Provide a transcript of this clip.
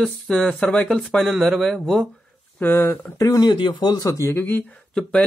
जो cervical spinal nerve है वो ट्रू नहीं होती है, फॉल्स होती है, क्योंकि जो पहले।